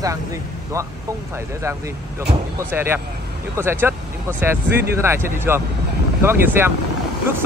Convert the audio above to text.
Dàng gì đúng không ạ? Không phải dễ dàng gì được những con xe đẹp, những con xe chất, những con xe zin như thế này trên thị trường. Các bác nhìn xem, nước.